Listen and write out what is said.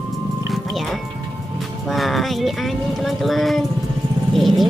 Apa ya? Wah, ini anjing teman-teman. Ini